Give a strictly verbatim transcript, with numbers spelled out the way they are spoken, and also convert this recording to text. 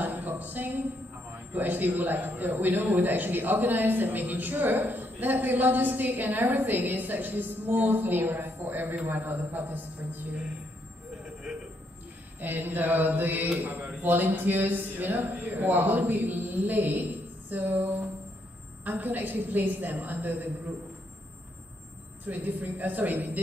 Kok Seng, who actually would like, uh, we know, would actually organize and making sure that the logistic and everything is actually smoothly for everyone, all the participants here. And uh, the volunteers, you know, who are a little bit late, so I'm going to actually place them under the group through a different, uh, sorry,